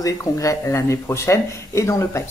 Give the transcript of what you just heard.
Congrès l'année prochaine et dans le paquet.